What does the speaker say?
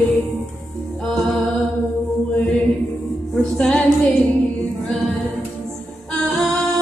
Away, we're standing right.